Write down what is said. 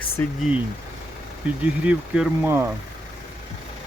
Сидінь, підігрів керма.